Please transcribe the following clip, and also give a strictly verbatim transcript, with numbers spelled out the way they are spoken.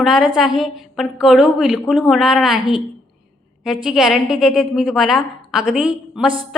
होणारच आहे, पण कडू बिलकुल होणार नाही ह्याची गॅरंटी देते मी तुम्हाला. अगदी मस्त.